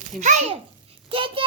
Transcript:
Hayır. Dede.